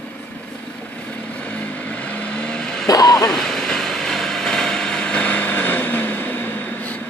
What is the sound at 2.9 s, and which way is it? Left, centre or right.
Music, left.